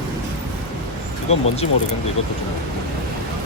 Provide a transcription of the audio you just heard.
이건 뭔지 모르겠는데 이것도 좀 먹고.